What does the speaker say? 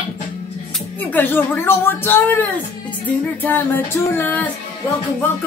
You guys already know what time it is. It's dinner time at Chula's. Welcome, welcome.